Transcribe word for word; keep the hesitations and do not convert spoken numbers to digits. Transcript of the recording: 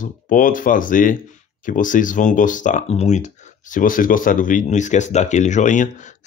Pode fazer que vocês vão gostar muito. Se vocês gostaram do vídeo, não esquece de dar aquele joinha.